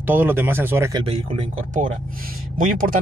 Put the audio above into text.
Todos los demás sensores que el vehículo incorpora. Muy importante.